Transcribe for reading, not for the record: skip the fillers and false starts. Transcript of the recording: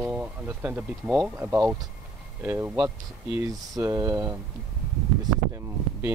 Understand a bit more about what is the system being.